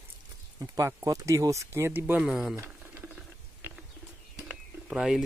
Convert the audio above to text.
Um pacote de rosquinha de banana. Para ele.